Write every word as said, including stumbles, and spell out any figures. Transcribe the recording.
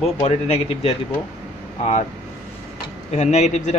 বডিটা নেগেটিভ দিয়ে দিব। আর এখানে নেগেটিভ যেটা।